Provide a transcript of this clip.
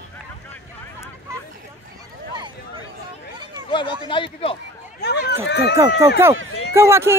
Go ahead, Joaquin. Now you can go. Go, go, go, go, go. Go, Joaquin.